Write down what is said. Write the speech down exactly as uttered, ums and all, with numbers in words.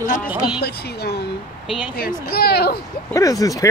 I'm just gonna put you on Periscope. Girl. What is this?